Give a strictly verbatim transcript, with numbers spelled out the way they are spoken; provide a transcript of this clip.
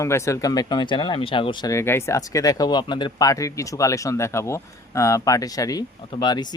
Guys, welcome back to my channel. আমি সাগর স্যারের। Guys, আজকে দেখাবো আপনাদের পার্টির কিছু কালেকশন দেখাবো, পার্টির শাড়ি অথবা রিসি।